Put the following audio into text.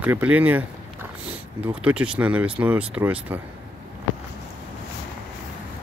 Крепление, двухточечное навесное устройство.